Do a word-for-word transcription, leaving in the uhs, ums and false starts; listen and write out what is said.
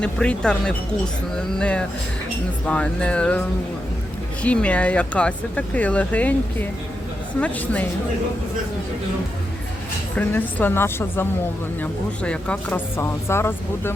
Не приторний вкус, не, не знаю, не ем, хімія якась, а такий легенький, смачний. Принесла наше замовлення. Боже, яка краса. Зараз будемо.